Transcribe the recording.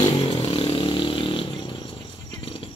(no speech)